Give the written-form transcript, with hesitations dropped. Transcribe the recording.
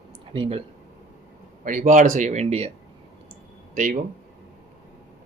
நீங்கள் வழிபாடு செய்ய வேண்டிய தெய்வம்.